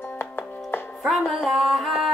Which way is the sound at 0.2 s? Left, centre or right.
Left.